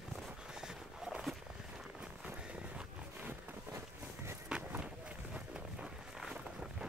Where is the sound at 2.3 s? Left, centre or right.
Centre.